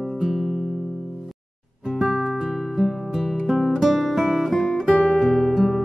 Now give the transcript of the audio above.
(no speech)